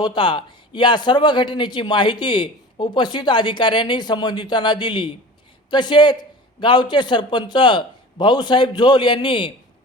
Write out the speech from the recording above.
होता. या सर्व घटनेची माहिती उपस्थित अधिकाऱ्यांनी संबंधितांना दिली. तसेच गावचे सरपंच भाऊसाहेब झोल यांनी.